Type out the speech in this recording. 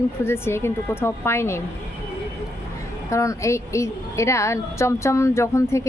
খুঁজেছি কিন্তু কোথাও পাইনি, কারণ এই এরা চমচম যখন থেকে।